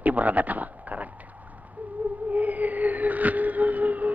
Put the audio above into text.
బుర్ర వెధవ. కరెక్ట్.